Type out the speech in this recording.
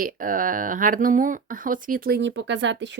Гарному освітленні показати, що.